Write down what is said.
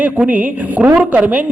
कुणी क्रूर कर्म्यांची.